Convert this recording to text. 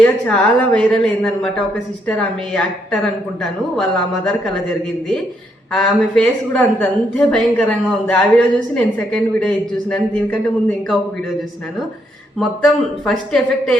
చాలా వైరల్ అయిందనమాట. ఒక సిస్టర్, ఆమె యాక్టర్ అనుకుంటాను, వాళ్ళ మదర్కి అలా జరిగింది. ఆమె ఫేస్ కూడా అంతే భయంకరంగా ఉంది. ఆ వీడియో చూసి నేను సెకండ్ వీడియో ఇది చూసినాను. దీనికంటే ముందు ఇంకా ఒక వీడియో చూసినాను. మొత్తం ఫస్ట్ ఎఫెక్ట్.